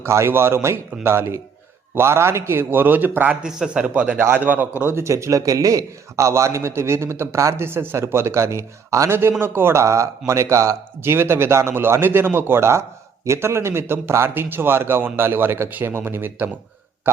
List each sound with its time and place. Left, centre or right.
0.0 s a man's voice: right
3.4 s a man's voice: centre; by 5.0 s right
5.0 s a man's voice: right
9.4 s a man's voice: right